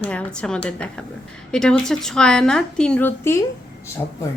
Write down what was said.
ভাইয়া হচ্ছে আমাদের দেখাবে। এটা হচ্ছে 6 আনা 3 রতি 7.